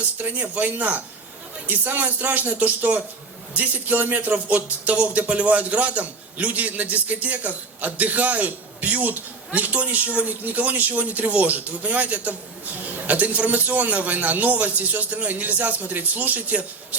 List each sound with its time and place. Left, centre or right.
0.2 s speech: right